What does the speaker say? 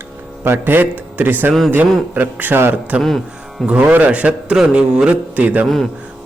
ಪಠೇತ್ ತ್ರಿಸಂಧ್ಯಂ ರಕ್ಷಾರ್ಥಂ ಘೋರಶತ್ರುನಿವೃತ್ತಿದಂ.